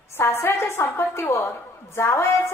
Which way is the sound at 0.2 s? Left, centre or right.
Left.